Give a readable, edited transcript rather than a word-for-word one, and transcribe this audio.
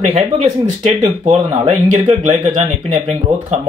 இப்படி ஹைப்போகிளைசிமிக் ஸ்டேட்டுக்கு போகிறதுனால இங்கே இருக்க கிளைகஜான், எபினெப்ரின், க்ரோத் ஹார்மோன்.